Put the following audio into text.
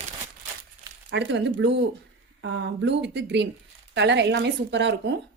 அடுத்து வந்து blue with green colour எல்லாமே சூப்பராக இருக்கும்.